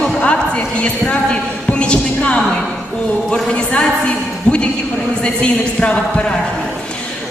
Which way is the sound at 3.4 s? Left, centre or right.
Centre.